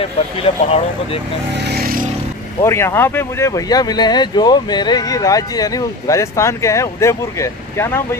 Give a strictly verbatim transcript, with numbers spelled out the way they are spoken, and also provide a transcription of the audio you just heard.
बर्फीले पहाड़ों को देखने। और यहाँ पे मुझे भैया मिले हैं जो मेरे ही राज्य यानी राजस्थान के हैं, उदयपुर के। क्या नाम भैया?